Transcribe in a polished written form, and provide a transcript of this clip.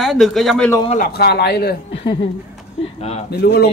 ดึกก็ยังไม่ลงหลับคาไลเลย ไม่รู้ว่าลง